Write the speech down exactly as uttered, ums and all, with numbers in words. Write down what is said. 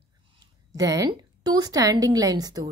Then two standing lines.